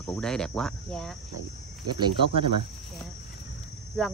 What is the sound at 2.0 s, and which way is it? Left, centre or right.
Speech, centre.